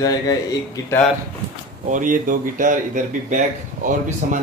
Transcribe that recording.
जाएगा एक गिटार और ये दो गिटार, इधर भी बैग और भी सामान।